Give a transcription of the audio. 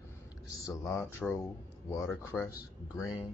Cilantro, watercress, green.